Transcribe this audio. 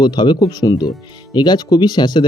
Growth হবে খুব সুন্দর। এই গাছ খুবই স্যাঁতস্যাঁতে।